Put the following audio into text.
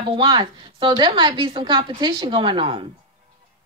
of Wands. So there might be some competition going on.